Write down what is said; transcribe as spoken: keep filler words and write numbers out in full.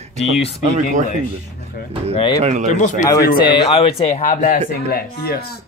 Do you speak English? This. Okay. Yeah, right? There must be. I would say I would say hablas inglés. Yes.